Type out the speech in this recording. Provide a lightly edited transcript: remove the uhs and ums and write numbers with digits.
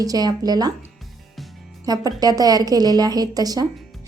आहे आपल्याला. ह्या पट्ट्या तयार केलेल्या आहेत तशा.